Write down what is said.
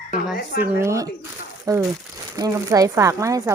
นะคะ สิ่งนี้ เออ แม่คำใสฝากมาให้สาว